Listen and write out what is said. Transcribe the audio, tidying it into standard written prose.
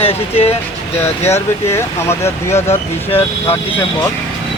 এসেছে জেআরবিটি আমাদের 2020-এর 3 ডিসেম্বর।